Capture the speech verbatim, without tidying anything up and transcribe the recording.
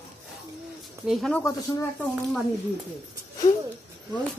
এইখানেও কত সুন্দর একটা উনুন বানিয়ে দিয়েছে। ওই।